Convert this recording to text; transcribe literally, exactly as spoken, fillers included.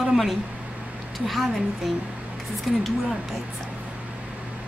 Lot of money to have anything because it's gonna do it all by itself.